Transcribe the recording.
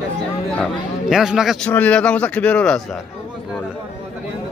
Ha. Yana shunaqa chiroylilardan bo'lsa qilib beraverasizlar. Bo'ldi.